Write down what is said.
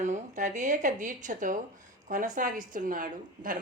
తదేక దీక్షతో కొనసాగిస్తున్నాడు.